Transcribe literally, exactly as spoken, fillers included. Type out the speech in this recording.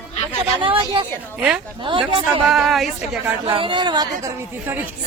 હે, દક્ષાબા આવી છે ક્યાંક આટલા. વાતો કરવી હતી થોડી.